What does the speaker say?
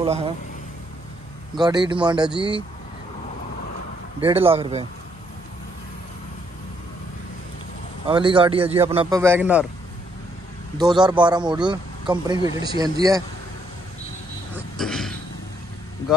है। गाड़ी की डिमांड है जी 1.5 लाख रुपए। अगली गाड़ी है जी अपना पे WagonR 2012 model, company fitted CNG है।